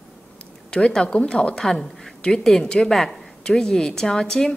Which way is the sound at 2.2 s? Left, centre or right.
Centre.